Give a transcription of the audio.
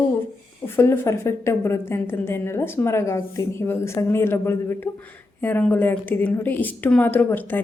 Full ಪರ್ಫೆಕ್ಟಾಗಿ ಬರುತ್ತೆ ಅಂತಂದೇನೆಲ್ಲ, ಸುಮಾರಾಗಿ ಹಾಕ್ತೀನಿ. ಇವಾಗ ಸಗಣಿ ಎಲ್ಲ ಬಳಿದ್ಬಿಟ್ಟು ರಂಗೋಲಿ ಹಾಕ್ತಿದ್ದೀನಿ ನೋಡಿ. ಇಷ್ಟು ಮಾತ್ರ ಬರ್ತಾ.